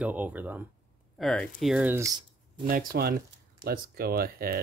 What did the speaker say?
Go over them. All right, here's the next one. Let's go ahead.